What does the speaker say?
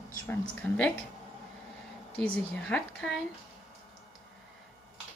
Schwanz kann weg. Diese hier hat keinen.